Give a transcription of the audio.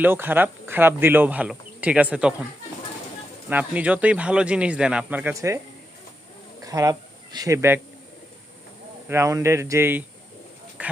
দিলেও খারাপ, খারাপ দিলেও ভালো, ঠিক আছে। তখন না, আপনি যতই ভালো জিনিস দেন আপনার কাছে খারাপ, সে ব্যাক রাউন্ডের যেই।